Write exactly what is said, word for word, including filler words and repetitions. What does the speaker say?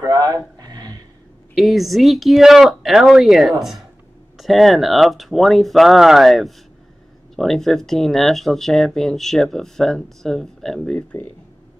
Cry. Ezekiel Elliott, Oh. ten of twenty-five. twenty fifteen National Championship Offensive M V P.